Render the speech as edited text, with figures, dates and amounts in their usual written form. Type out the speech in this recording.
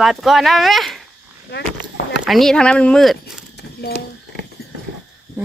ลาไปก่อนนะแม่ อันนี้ทางนั้นมันมืด บ่.